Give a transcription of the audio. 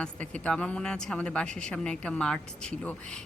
নাস্তা খেত। আমার মনে আছে আমাদের বাসার সামনে একটা মাঠ ছিল।